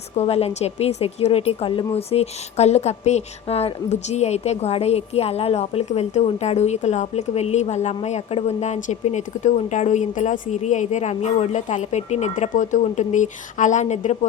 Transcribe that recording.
తెలుసుకోవాలని చెప్పి సెక్యూరిటీ కళ్ళు మూసి కళ్ళు కప్పి బుజ్జి అయితే గోడ ఎక్కి అలా లోపలికి వెళ్తూ ఉంటాడు. ఇక లోపలికి వెళ్ళి వాళ్ళ అమ్మాయి ఎక్కడ ఉందా అని చెప్పి వెతుకుతూ ఉంటాడు. ఇంతలో సిరి అయితే రమ్య ఒడిలో తలపెట్టి నిద్రపోతూ ఉంటుంది. అలా నిద్రపో.